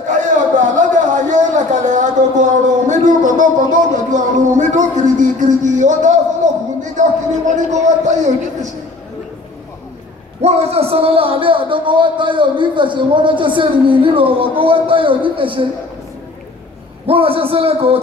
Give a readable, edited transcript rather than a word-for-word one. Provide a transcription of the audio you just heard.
Káyé ọgbà lọ́jà ayé làkàlẹ̀ agogo ọ̀run mídùn kọ̀gbọ́kọ̀gbọ́ gbẹ̀dù ọ̀run mídùn kìrìdì kìrìdì ọ̀dà fọlọ́fún níjọ́ kiri wọ́n ní kó wá táyé onífẹ̀ṣẹ̀. Wọ́n ránṣẹ́ sọ́lọ́lá àlẹ́ àdó kó wá táyé onífẹ̀ṣẹ̀, wọ́n ránṣẹ́ sẹ́rìmì nílùú ọ̀wọ̀ kó wá táyé onífẹ̀ṣẹ̀. Wọ́n ránṣẹ́ sẹ́lẹ̀kọ̀ọ́.